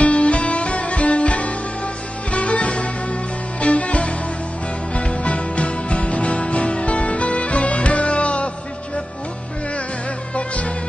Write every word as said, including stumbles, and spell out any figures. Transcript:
Που χάθηκε, που πέταξε.